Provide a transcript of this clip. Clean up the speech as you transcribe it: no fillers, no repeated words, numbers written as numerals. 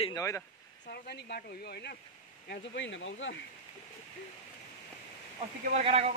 हिँड्छ है त। सार्वजनिक बाटो हो यो होइन, यहाँ जो पनि हिँड्न पाउँछ। अस्ति केबल कार।